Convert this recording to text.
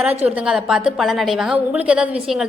யாராச்சும் ஒருத்தங்க அதை பார்த்து பலனடைவாங்க. உங்களுக்கு ஏதாவது விஷயங்கள்.